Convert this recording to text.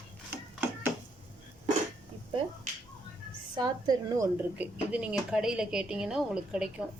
இப்போ சாத்தர்னு ஒன்று இருக்குது. இது நீங்கள் கடையில் கேட்டிங்கன்னா உங்களுக்கு கிடைக்கும்.